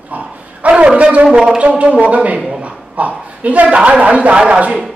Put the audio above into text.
啊，如果你看中国跟美国嘛，啊，你这样打来打去，打来打去。